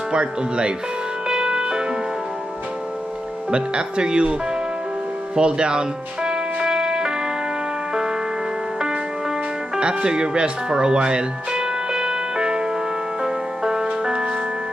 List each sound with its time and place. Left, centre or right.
0.1 s speech: right
1.3 s music: centre
3.5 s speech: right
5.3 s music: right
9.8 s music: right